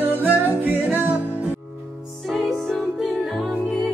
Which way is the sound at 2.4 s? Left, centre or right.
Centre.